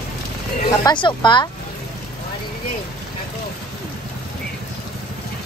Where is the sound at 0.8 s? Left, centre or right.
Centre.